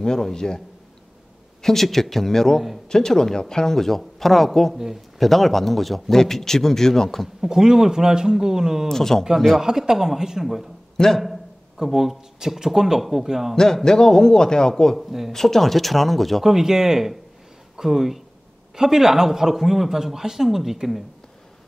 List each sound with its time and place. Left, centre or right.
0.0 s speech: centre
1.6 s speech: centre
7.4 s a man's voice: centre
8.8 s speech: centre
9.6 s a man's voice: centre
11.0 s speech: centre
11.7 s a man's voice: centre
13.8 s speech: centre
15.0 s speech: centre
15.3 s speech: centre
16.4 s a man's voice: centre